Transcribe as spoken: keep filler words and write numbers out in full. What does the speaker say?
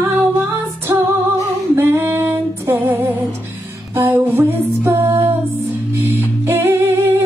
I was tormented by whispers in.